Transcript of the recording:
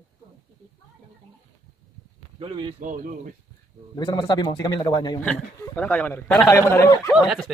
Go, Luis. Go, Luis. Luis, ano masasabi mo? Si Camille nagawa niya yung ano. Parang kaya ko na rin. Parang kaya mo na rin. That's a